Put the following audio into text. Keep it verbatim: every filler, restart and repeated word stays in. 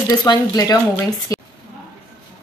This one, Glitter Moving Skin.